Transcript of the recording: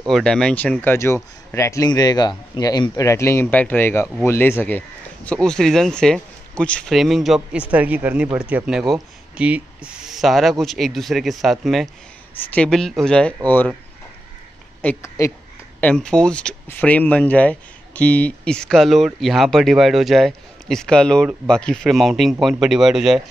और डायमेंशन का जो रैटलिंग रहेगा या रैटलिंग इम्पैक्ट रहेगा वो ले सके। सो उस रीज़न से कुछ फ्रेमिंग जॉब इस तरह की करनी पड़ती है अपने को कि सारा कुछ एक दूसरे के साथ में स्टेबल हो जाए और एक एम्फोर्स्ड फ्रेम बन जाए कि इसका लोड यहाँ पर डिवाइड हो जाए, इसका लोड बाकी frame mounting point पर डिवाइड हो जाए।